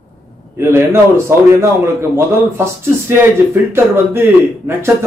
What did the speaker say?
இதுல என்ன ஒரு சௌரியம்னா, உங்களுக்கு முதல் first stage filter வந்து நட்சத்திர.